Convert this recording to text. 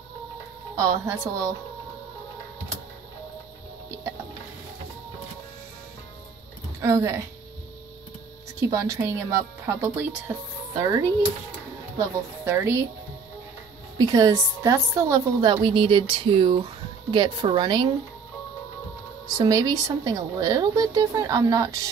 Oh, that's a little... Yeah. Okay. Let's keep on training him up probably to 30? Level 30. Because that's the level that we needed to get for running. So maybe something a little bit different? I'm not